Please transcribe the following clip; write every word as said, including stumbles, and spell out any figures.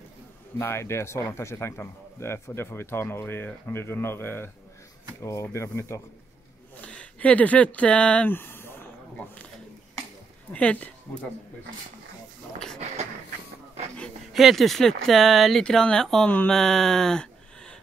Nei, det er så langt har jeg ikke tenkt ennå. Det får, det får vi ta når vi, når vi runder og begynner på nytt år. Helt til slutt eh, Helt, helt til slutt eh, litt grann om eh,